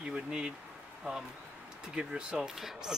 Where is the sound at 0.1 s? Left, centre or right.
Centre.